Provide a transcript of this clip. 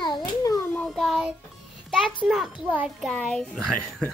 Normal, guys. That's not blood, guys.